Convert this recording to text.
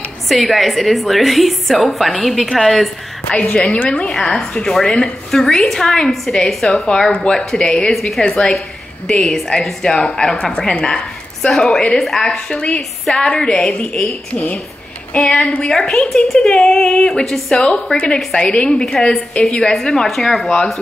So you guys, it is literally so funny because I genuinely asked Jordan 3 times today so far what today is, because like days, I don't comprehend that. So it is actually Saturday the 18th and we are painting today, which is so freaking exciting because if you guys have been watching our vlogs,